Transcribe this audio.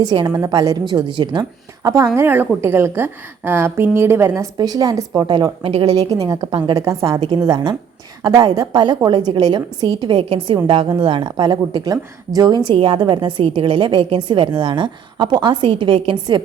ചെയ്യണമെന്ന് പലരും ചോദിച്ചിരുന്നു. അപ്പോൾ അങ്ങനെയുള്ള കുട്ടികൾക്ക് പിന്നീട് വരുന്ന special and spot അലോട്ട്മെൻറ്റുകളിലേക്ക് നിങ്ങൾക്ക് പങ്കെടുക്കാൻ സാധിക്കുന്നതാണ്. അതായത് പല കോളേജുകളിലും സീറ്റ് വേക്കൻസി ഉണ്ടാകുന്നതാണ്. പല കുട്ടികളും ജോയിൻ ചെയ്യാതെ വരുന്ന സീറ്റുകളിൽ വേക്കൻസി വരുന്നതാണ്. അപ്പോൾ ആ സീറ്റ് വേക്കൻസി.